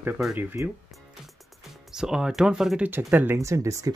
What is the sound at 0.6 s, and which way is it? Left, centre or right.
Speech, right.